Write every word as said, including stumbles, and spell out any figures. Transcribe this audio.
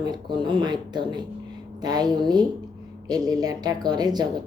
কোনো মাহাত্ম্য নেই, তাই উনি এই লীলাটা করে জগৎ।